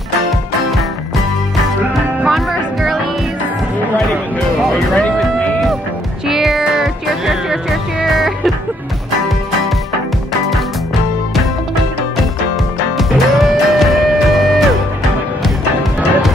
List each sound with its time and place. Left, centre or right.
2.2 s music: centre
5.0 s music: left
6.2 s music: centre
12.9 s music: centre